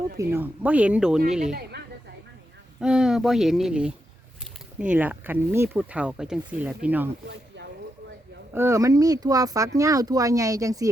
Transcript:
พี่น้องบ่เห็นโดนนี่หลี เออบ่เห็นนี่หลี นี่ล่ะคันมีผู้เฒ่าก็จังซี่ล่ะพี่น้อง เออ มันมีทั่วฝักยาวทั่วใหญ่จังซี่